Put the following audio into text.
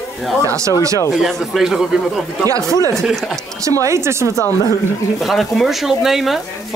Ja, sowieso. Je hebt het vlees nog op iemand op je tanden. Ja, ik voel het. Het is helemaal heet tussen mijn tanden. We gaan een commercial opnemen.